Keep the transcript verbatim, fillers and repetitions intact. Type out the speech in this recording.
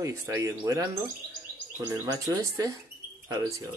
Y está ahí enguerando con el macho este. A ver si ahora.